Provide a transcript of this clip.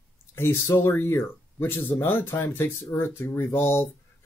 A solar year, which is the amount of time it takes the Earth to revolve